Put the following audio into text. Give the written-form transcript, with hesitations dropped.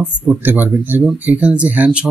করতে পারবেন। এবং এখানে যে হ্যান্ড।